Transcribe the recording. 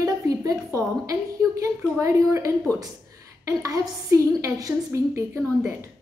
A feedback form and you can provide your inputs, and I have seen actions being taken on that.